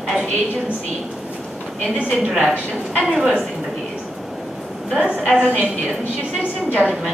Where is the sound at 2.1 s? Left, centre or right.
Centre.